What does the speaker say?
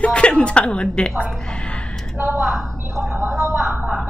Couldn't talk about dicks. ระหว่างมีคนถามว่าระหว่างปาก